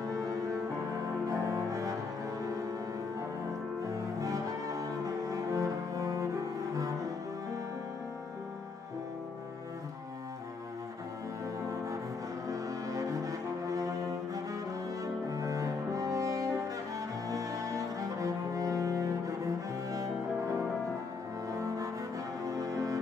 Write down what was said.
(no speech)